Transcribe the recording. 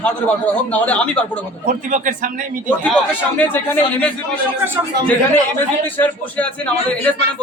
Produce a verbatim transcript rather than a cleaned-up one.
ঘাড় ধরে বার করা হোক, নাহলে আমি বার করে দেবো। কর্তৃপক্ষের সামনে মিটিং। কর্তৃপক্ষের সামনে, যেখানে এমএসবিপি যেখানে এমএসবিপি স্যার বসে আছেন, আমাদের এনএস ম্যাডাম।